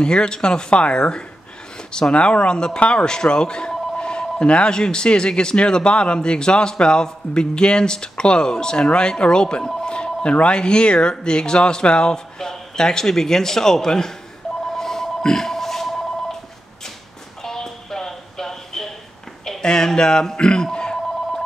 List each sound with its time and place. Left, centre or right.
0.0 s speech: left
14.7 s telephone: centre
17.4 s a sound: centre
19.6 s speech: centre